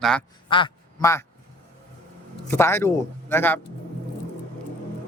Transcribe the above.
นะอ่ะมา สตาร์ทให้ดูนะครับ